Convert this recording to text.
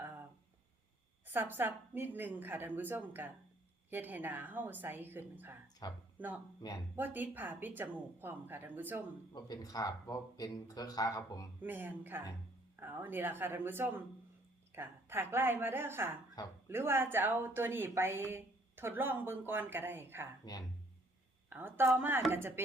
ซับๆนิดนึงค่ะท่านผู้ชมก็เฮ็ดให้หน้าเฮาใสขึ้นค่ะ ครับ เนาะ แม่น บ่ติดผ้าปิดจมูกพร้อมค่ะท่านผู้ชม บ่เป็นคราบบ่เป็นเครือขาครับผม แม่นค่ะ แม่น เอานี่ล่ะค่ะท่านผู้ชมค่ะทักไลน์มาเด้อค่ะ ครับ หรือว่าจะเอาตัวนี้ไปทดลองเบิ่งก่อนก็ได้ค่ะ แม่น เอาต่อมาก็จะเป็น